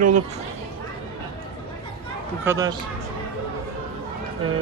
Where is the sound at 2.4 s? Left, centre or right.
Centre.